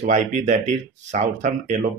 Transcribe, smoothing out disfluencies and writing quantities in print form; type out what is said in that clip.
that is southern yellow.